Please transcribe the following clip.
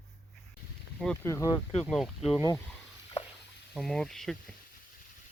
От Ігорки знов клюнув. Амурчик.